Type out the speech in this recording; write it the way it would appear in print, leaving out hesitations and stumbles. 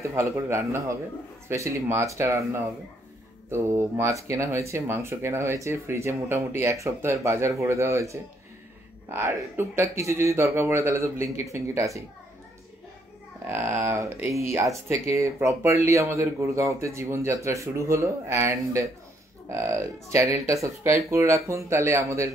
ভালো করে রান্না হবে, স্পেশালি মাছটা রান্না হবে। তো মাছ কেনা হয়েছে, মাংস কেনা হয়েছে, ফ্রিজে মোটামুটি এক সপ্তাহের বাজার ভরে দেওয়া হয়েছে। আর টুকটাক কিছু যদি দরকার পড়ে তাহলে তো ব্লিঙ্কিট ফিঙ্কিট আছেই। এই আজ থেকে প্রপারলি আমাদের গুরগাঁওতে জীবনযাত্রা শুরু হলো। অ্যান্ড চ্যানেলটা সাবস্ক্রাইব করে রাখুন, তাহলে আমাদের।